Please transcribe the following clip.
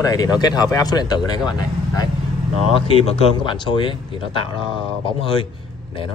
Này thì nó kết hợp với áp suất điện tử này các bạn này. Đấy, nó khi mà cơm các bạn sôi ấy, thì nó tạo ra bóng hơi để nó.